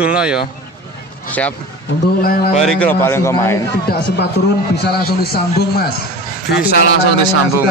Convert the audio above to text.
Dulu ya. Siap. Untuk layang-layang Bari lho paling kok main. Tidak sempat turun bisa langsung disambung, Mas. Bisa langsung disambung.